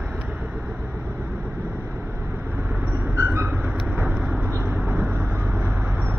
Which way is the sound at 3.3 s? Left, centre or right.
Right.